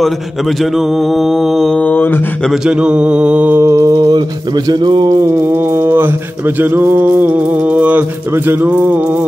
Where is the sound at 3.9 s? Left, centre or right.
Right.